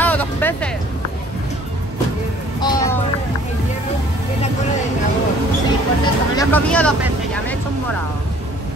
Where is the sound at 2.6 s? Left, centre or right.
Centre.